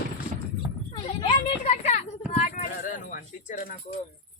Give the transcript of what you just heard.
అరే నువ్వు అనిపించారా నాకు?